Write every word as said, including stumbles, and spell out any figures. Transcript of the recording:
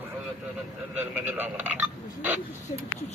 المعني الأمر.